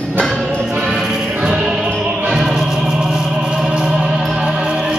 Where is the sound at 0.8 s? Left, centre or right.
Centre.